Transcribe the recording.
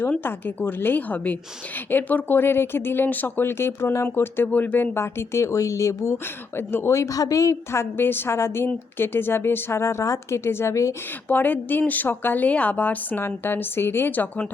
তাকে করলেই হবে। এরপর করে রেখে দিলেন, সকলকেই প্রণাম করতে বলবেন। বাটিতে ওই লেবু ওইভাবেই থাকবে, সারাদিন কেটে যাবে, সারা রাত কেটে যাবে। পরের দিন সকালে আবার স্নান টান সেরে যখন।